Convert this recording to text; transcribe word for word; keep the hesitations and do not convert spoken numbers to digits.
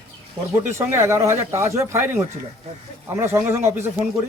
Four ফোরটির সঙ্গে এগারো হাজার টাচ হয়ে ফায়ারিং হচ্ছিল। আমরা সঙ্গে সঙ্গে অফিসে ফোন করি।